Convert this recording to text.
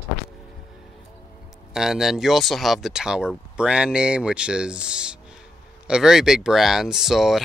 And then you also have the Tower brand name, which is a very big brand, so it